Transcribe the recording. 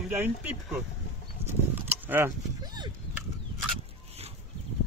Bien une pipe quoi. Voilà.